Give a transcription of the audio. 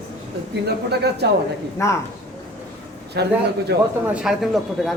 3 লক্ষ টাকা চাওয়া নাকি? না, 3.5 লক্ষ চাওয়া। বর্তমানে 3.5 লক্ষ টাকা।